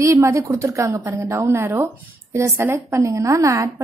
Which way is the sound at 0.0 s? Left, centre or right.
Right.